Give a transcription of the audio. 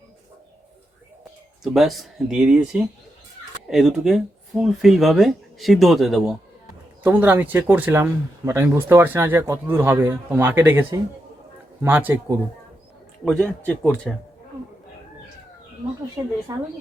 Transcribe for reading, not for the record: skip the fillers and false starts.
তো ব্যাস দিয়ে দিয়েছি। এই দুটোকে ফুলফিলভাবে সিদ্ধ হতে দেবো। তো বন্ধুরা আমি চেক করছিলাম, বাট আমি বুঝতে পারছি না যে কত দূর হবে। তো মাকে ডেকেছি, মা চেক করুক। ওই যে চেক করছে। মটর সেদ্ধ হয়েছে, আলু।